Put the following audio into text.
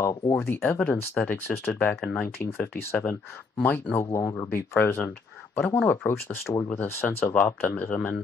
Or the evidence that existed back in 1957 might no longer be present. But I want to approach the story with a sense of optimism and